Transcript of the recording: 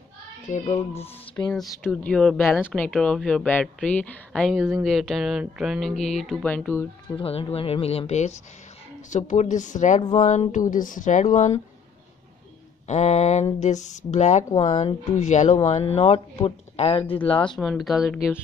Cable this pins to your balance connector of your battery. I am using the Turnigy 2.2 2200 milliamperes. So put this red one to this red one and this black one to yellow one. Not put at the last one because it gives